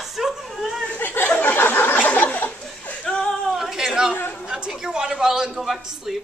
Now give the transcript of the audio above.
So much. Oh, Okay, now take your water bottle and go back to sleep.